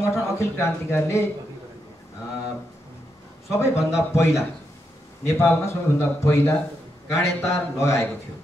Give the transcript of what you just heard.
सङ्गठन अखिल क्रान्तिकारीले सबैभन्दा पहिला नेपालमा सबैभन्दा पहिला काँडेतार लगाएको थियो।